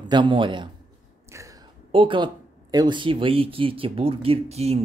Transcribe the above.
До моря. Около LC Waikiki, Burger King.